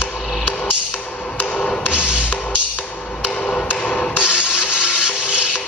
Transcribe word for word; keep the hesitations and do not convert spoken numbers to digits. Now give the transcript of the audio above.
(no speech)